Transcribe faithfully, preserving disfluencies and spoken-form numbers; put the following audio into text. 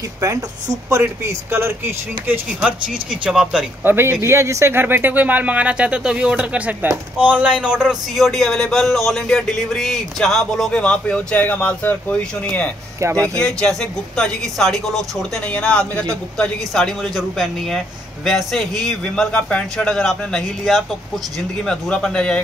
की pant super hit piece, colour की, shrinkage की, हर चीज की जवाबदारी। और भैया भैया जिससे घर बैठे कोई माल मंगाना चाहता है तो भी ऑर्डर कर सकता है। Online order, C O D available, all India delivery, जहां बोलोगे वहां पे हो जाएगा माल सर, कोई इशू नहीं है। क्या बात। देखिए जैसे गुप्ता जी की साड़ी को लोग छोड़ते नहीं है ना, आदमी कहता है गुप्ता जी की साड़ी मुझे जरूर पहननी है, वैसे ही विमल का पैंट शर्ट अगर आपने नहीं लिया तो कुछ जिंदगी में अधूरापन रह जाएगा।